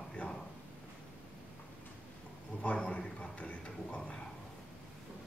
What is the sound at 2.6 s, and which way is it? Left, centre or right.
A man's voice, left.